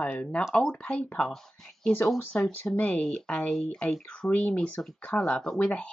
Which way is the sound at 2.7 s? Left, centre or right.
Left.